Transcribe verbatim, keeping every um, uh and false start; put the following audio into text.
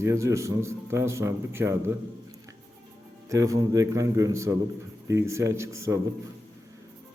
Yazıyorsunuz. Daha sonra bu kağıdı telefonunuzda ekran görüntüsü alıp, bilgisayar çıktısı alıp.